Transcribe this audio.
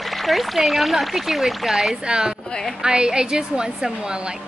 First thing, I'm not picky with guys. I just want someone like